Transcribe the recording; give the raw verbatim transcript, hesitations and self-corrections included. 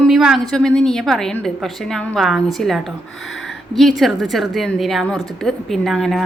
ഉമ്മി വാങ്ങിച്ചോ എന്ന് നീയെ പറയുന്നുണ്ട്, പക്ഷെ ഞാൻ വാങ്ങിച്ചില്ല കേട്ടോ. ഈ ചെറുത് ചെറുത് എന്തിനാന്ന് ഓർത്തിട്ട് പിന്നെ അങ്ങനെ.